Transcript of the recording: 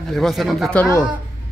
Le vas a contestar vos.